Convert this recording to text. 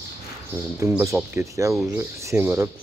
Dumba solib ketgan, уже semirib.